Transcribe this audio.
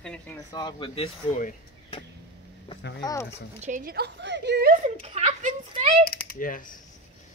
Finishing this off with this boy. Oh, change it. Oh, you're using Captain's Bay? Yes.